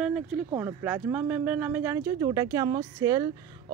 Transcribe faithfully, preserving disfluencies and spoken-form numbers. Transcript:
Actually କ'ଣ? Plasma membrane ଆମେ ଜାଣିଛୁ, ଯେଉଁଟାକି ଆମ ସେଲ୍।